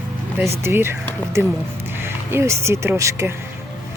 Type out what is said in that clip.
Весь двір в диму. І ось ці трошки.